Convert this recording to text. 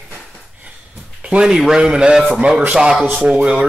Plenty room enough for motorcycles, four-wheelers.